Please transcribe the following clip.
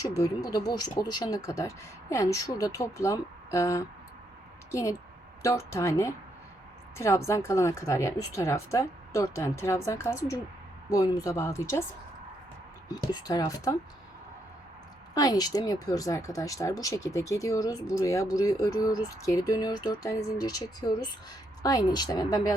Şu bölüm burada boşluk oluşana kadar, yani şurada toplam yine 4 tane trabzan kalana kadar, yani üst tarafta 4 tane trabzan kalsın çünkü boynumuza bağlayacağız üst taraftan. Aynı işlemi yapıyoruz arkadaşlar. Bu şekilde geliyoruz. Buraya, burayı örüyoruz. Geri dönüyoruz. 4 tane zincir çekiyoruz. Aynı işlemi. Ben biraz